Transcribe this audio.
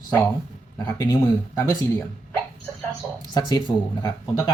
2นะครับ เป็นนิ้วมือตามด้วยสี่เหลี่ยม Successful. Successful นะครับ ผมต้องการ